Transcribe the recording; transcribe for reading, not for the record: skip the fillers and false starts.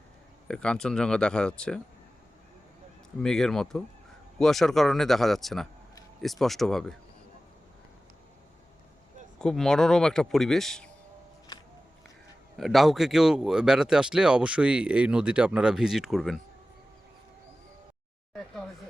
কাঞ্চনজঙ্ঘা দেখা যাচ্ছে মেঘের মতো, কুয়াশার কারণে দেখা যাচ্ছে না স্পষ্টভাবে। খুব মনোরম একটা পরিবেশ। ডাহুকে কেউ বেড়াতে আসলে অবশ্যই এই নদীটা আপনারা ভিজিট করবেন।